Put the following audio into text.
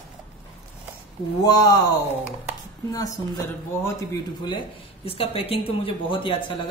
Wow, कितना सुंदर, बहुत ही ब्यूटीफुल है। इसका पैकिंग तो मुझे बहुत ही अच्छा लगा।